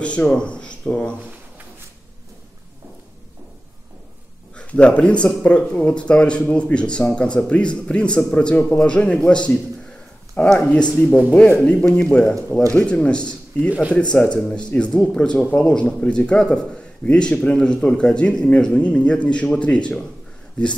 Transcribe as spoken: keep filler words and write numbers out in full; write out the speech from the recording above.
Все, что... Да, принцип, вот товарищ Федулов пишет в самом конце, принцип противоположения гласит, А есть либо Б, либо не Б, положительность и отрицательность. Из двух противоположных предикатов вещи принадлежит только один, и между ними нет ничего третьего.